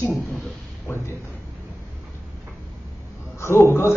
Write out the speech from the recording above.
进步的观点的，和我们刚才。